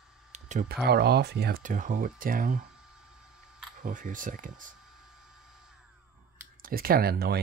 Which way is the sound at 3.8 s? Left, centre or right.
Right.